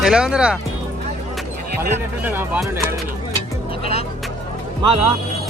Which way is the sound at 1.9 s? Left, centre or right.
Centre.